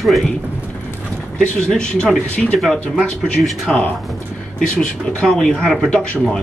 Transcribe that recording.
This was an interesting time because he developed a mass-produced car. This was a car when you had a production line.